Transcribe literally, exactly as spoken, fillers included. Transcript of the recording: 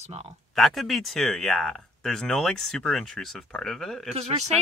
Smell. That could be too, yeah. There's no like super intrusive part of it. Because we're saying.